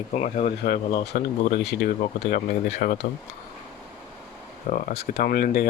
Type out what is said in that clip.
আলাইকুম, আশা করি সবাই ভালো আছেন। বগুড়া কৃষি টিভির পক্ষ থেকে আপনাদের স্বাগতম। তো আজকে থাম্বনেইল দেখে।